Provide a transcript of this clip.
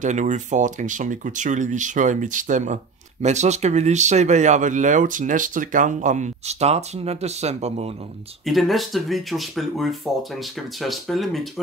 Denne udfordring, som I kunne tydeligvis høre i mit stemme. Men så skal vi lige se, hvad jeg vil lave til næste gang om starten af december måneden. I det næste videospil udfordring skal vi til at spille mit.